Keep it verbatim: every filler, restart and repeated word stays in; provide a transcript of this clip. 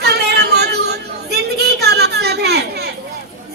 का मेरा मौजू जिंदगी का मकसद है।